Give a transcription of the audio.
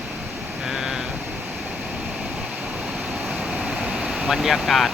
บรรยากาศ